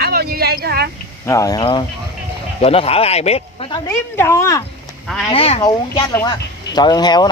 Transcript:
Bao nhiêu giây cơ hả? Rồi thôi. Rồi nó thở ai biết. Rồi tao đếm cho. Ai biết ngu muốn chết luôn á. Trời con heo.